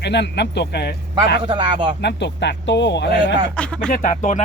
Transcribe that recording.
ไอ้นั่นน้ำตกไอ้ บ้านพักคนชราบอ น้ำตกตาดโต้อะไรนะไม่ใช่ตาดโตนะ